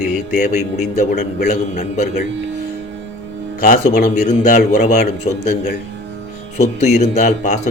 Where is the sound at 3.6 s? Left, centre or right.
Left.